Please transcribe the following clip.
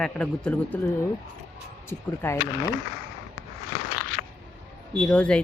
అక్కడ గుత్తులు గుత్తులు చిక్కుడు కాయలు ఉన్నాయి. ఈరోజు.